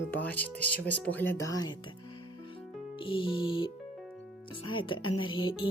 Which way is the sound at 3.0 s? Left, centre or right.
Centre.